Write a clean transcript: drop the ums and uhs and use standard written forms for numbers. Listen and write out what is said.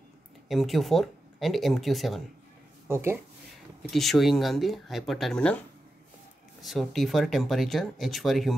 MQ4 and MQ7. Okay, it is showing on the hyperterminal. So T for temperature, H for humidity.